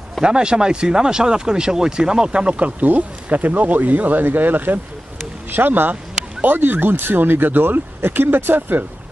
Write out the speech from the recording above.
למה יש שם עצים? למה שם דווקא נשארו עצים? למה אותם לא כרתו? כי אתם לא רואים, אבל אני אגלה לכם. שמה עוד ארגון ציוני גדול הקים בית ספר.